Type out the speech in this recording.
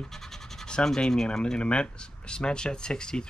Someday, man, I'm gonna smash that 63.